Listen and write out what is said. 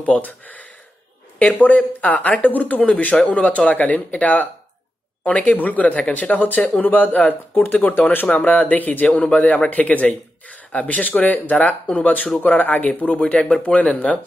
পথ। এরপরে আরেকটা গুরুত্বপূর্ণ বিষয় অনুবাদ চলাকালীন, এটা অনেকেই ভুল করে থাকেন, সেটা হচ্ছে অনুবাদ করতে করতে অনেক সময় আমরা দেখি যে অনুবাদে আমরা ঠেকে যাই। বিশেষ করে যারা অনুবাদ শুরু করার আগে পুরো বইটা একবার পড়ে নেন না।